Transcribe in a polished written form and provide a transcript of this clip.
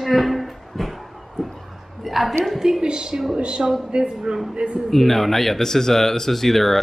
I don't think we should show this room. This is No, not yet. This is either.